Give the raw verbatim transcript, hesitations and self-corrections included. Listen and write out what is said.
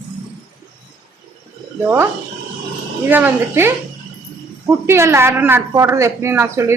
இதோ இதை வந்துட்டு குட்டியாக லேடர் not போடுறது எப்படின்னு நான் சொல்லி.